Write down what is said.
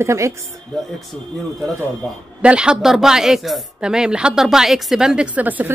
كام X؟ ده X و2 و3 و4. ده لحد 4 X. تمام، لحد 4 X بندكس بس.